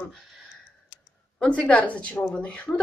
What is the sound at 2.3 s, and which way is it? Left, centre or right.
Speech, centre.